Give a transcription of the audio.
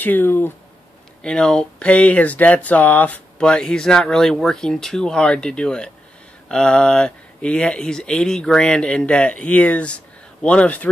To, you know, pay his debts off, but he's not really working too hard to do it. He's 80 grand in debt. He is one of